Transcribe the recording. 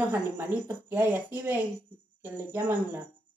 Animalitos que hay así, ven, que le llaman la.